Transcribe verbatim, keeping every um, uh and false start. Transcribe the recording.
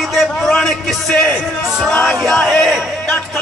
दे पुराने किस्से सुना गया है।